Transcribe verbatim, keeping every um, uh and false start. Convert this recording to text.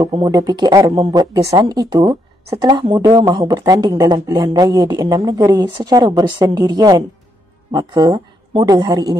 Pemuda P K R membuat gesaan itu setelah MUDA mahu bertanding dalam pilihan raya di enam negeri secara bersendirian. Maka, MUDA hari ini